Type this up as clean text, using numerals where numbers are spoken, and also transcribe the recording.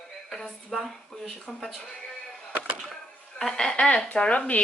Raz, dwa, pójdę się kąpać. Co robi?